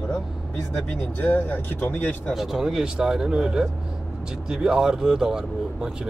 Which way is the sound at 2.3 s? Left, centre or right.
Centre.